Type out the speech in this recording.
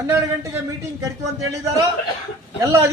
12 ಗಂಟೆಗೆ ಮೀಟಿಂಗ್ ಕರಿತೀವಿ ಅಂತ ಹೇಳಿದಾರ ಎಲ್ಲ.